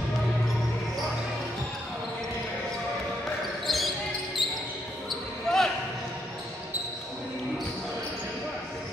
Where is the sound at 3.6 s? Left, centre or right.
Centre.